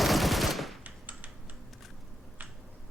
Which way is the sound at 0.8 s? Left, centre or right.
Right.